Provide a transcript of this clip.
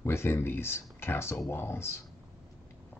within these castle walls.